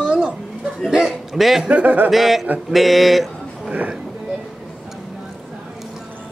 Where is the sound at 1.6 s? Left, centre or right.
Right.